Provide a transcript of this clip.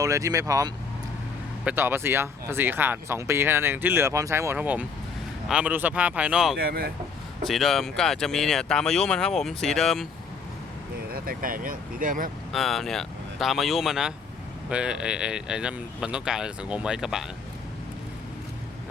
เลยที่ไม่พร้อม ไปต่อภาษีเอาภาษีขาด 2 ปีแค่นั้นเองที่เหลือพร้อมใช้หมดครับผมมาดูสภาพภายนอก เดิมไหม สีเดิมก็อาจจะมีเนี่ยตามอายุมันครับผมสีเดิม นี่ถ้าแตกๆเงี้ยสีเดิมครับ เนี่ยตามอายุมันนะเฮ้ยไอ้นั่นมันต้องการอะไรจากสังคมไว้กระบะ